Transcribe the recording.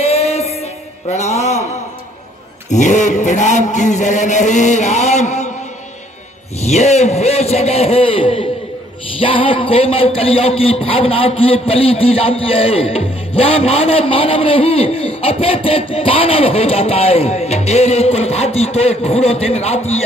प्रणाम। ये प्रणाम की जगह नहीं राम, ये वो जगह है यहाँ कोमल कलियों की भावनाओं की बलि दी जाती है। यहाँ मानव मानव नहीं अपितु दानव हो जाता है। एरे कुलघाती तो ढूंढो दिन राती।